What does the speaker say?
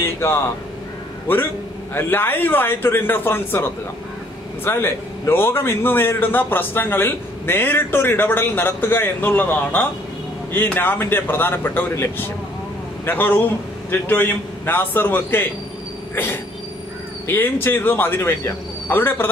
ചെയ്യുക, ഒരു ലൈവായിട്ടൊരു ഇന്റർഫറൻസ് നടത്തുക. മനസ്സിലായില്ലേ? ലോകം ഇന്ന് നേരിടുന്ന പ്രശ്നങ്ങളിൽ നേരിട്ടൊരു ഇടപെടൽ നടത്തുക എന്നുള്ളതാണ് ഈ നാമിന്റെ പ്രധാനപ്പെട്ട ഒരു ലക്ഷ്യം. നെഹ്റുവും ടിറ്റോയും നാസറും ഒക്കെ എയിം ചെയ്തതും അതിനുവേണ്ടിയാണ്. അവരുടെ